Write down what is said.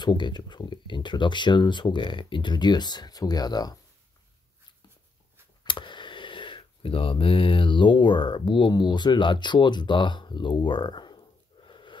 소개죠, 소개. Introduction 소개. Introduce 소개하다. 그 다음에 lower 무엇 무엇을 낮추어 주다. Lower.